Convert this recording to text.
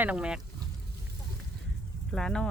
น้องแม็ก ปลาน้อย